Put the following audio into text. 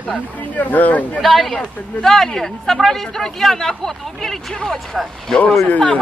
Далее, собрались друзья на охоту, убили Чирочка. Ой-ой-ой.